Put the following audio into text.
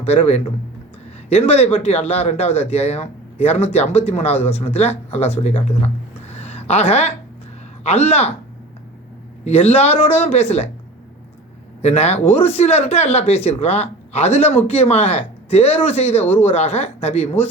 பெற வேண்டும் என்பதை பற்றி அல்லாஹ் 2வது அத்தியாயம் 253வது வசனத்தில் அல்லாஹ் சொல்லி காட்டுகிறான். ஆக அல்லாஹ் எல்லாரோடும் பேசலை, என்ன ஒரு சிலர்கிட்ட அல்லாஹ் பேசியிருக்கலாம். அதில் முக்கியமாக தேர்வு செய்த ஒருவராக நபி மூசா.